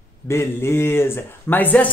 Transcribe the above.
Beleza, mas essa